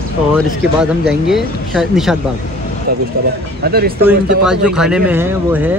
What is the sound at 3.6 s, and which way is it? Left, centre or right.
Speech, right.